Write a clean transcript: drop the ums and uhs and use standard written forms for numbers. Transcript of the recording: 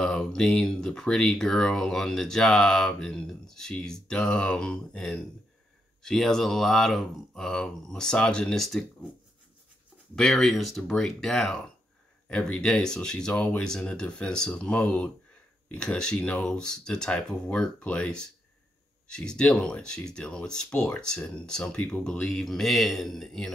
Being the pretty girl on the job, and she's dumb, and she has a lot of misogynistic barriers to break down every day. So she's always in a defensive mode because she knows the type of workplace she's dealing with. She's dealing with sports, and some people believe men,